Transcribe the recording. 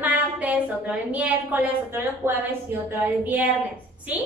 Martes, otro el miércoles, otro el jueves y otro el viernes, ¿sí?